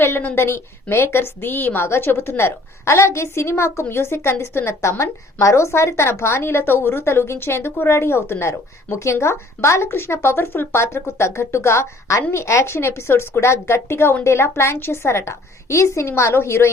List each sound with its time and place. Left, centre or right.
0.0 s a woman's voice: left